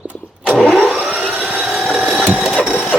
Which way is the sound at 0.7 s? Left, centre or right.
Centre.